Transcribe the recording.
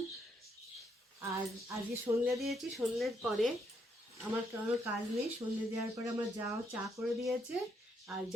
আর আজকে সন্ধ্যে দিয়েছি, সন্ধ্যের পরে আমার কোনো কাজ নেই। সন্ধ্যে দেওয়ার পরে আমার যাও চা করে দিয়েছে, আর।